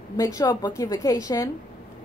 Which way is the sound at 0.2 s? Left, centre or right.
Centre.